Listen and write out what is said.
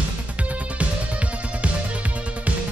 (no speech)